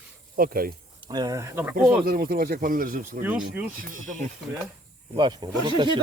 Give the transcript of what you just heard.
Okej. Dobra, Proszę zademonstrować, jak pan leży w schronieniu. Już demonstruję. Właśnie, bo to też